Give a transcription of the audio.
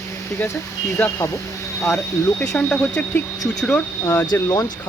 ঠিক আছে, পিৎজা খাবো। আর লোকেশানটা হচ্ছে ঠিক চুচড়োর যে লঞ্চ।